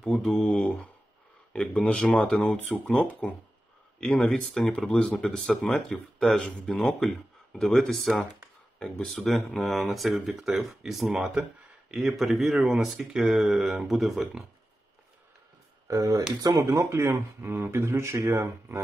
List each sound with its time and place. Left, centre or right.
0.0 s speech: centre
1.5 s speech: centre
15.9 s speech: right
16.3 s speech: right